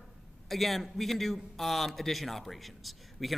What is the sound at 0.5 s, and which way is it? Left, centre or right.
A man's voice, centre.